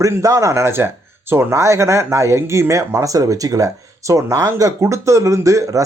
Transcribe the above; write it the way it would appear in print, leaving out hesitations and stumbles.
அப்படின்னு தான் நான் நினச்சேன். ஸோ நாயகனை நான் எங்கேயுமே மனசில் வச்சுக்கல. ஸோ நாங்கள் கொடுத்ததுலேருந்து.